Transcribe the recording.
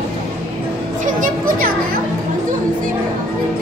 색 예쁘지 않아요? 완전 은색이야.